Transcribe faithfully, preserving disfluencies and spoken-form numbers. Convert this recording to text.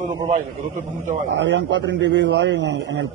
Por vaina, que no estoy por mucha vaina. Habían cuatro individuos ahí en el, en el